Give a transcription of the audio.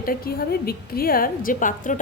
এটা কি হবে? বিক্রিয়ার যে পাত্রটা।